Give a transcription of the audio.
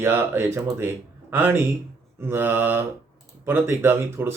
याच्यामध्ये. आणि परत एकदा मी थोडंसं.